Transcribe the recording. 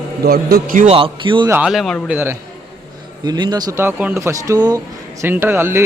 ದೊಡ್ಡ ಕ್ಯೂ, ಆ ಕ್ಯೂಗೆ ಆಲೆ ಮಾಡಿಬಿಟ್ಟಿದ್ದಾರೆ. ಇಲ್ಲಿಂದ ಸುತ್ತಾಕೊಂಡು ಫಸ್ಟು ಸೆಂಟ್ರಾಗ ಅಲ್ಲಿ.